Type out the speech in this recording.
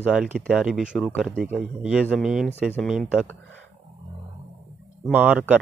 Missile की तैयारी भी शुरू कर दी गई है। ये ज़मीन से ज़मीन तक मार कर।